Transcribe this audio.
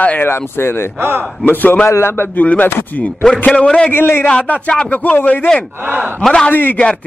Iclaamseene, ma Somaliland baad duulimaad ku tihiin? War kala wareeg in la yidhaah haddaad shacabka ku ogeydeen, madaxdii gaartay.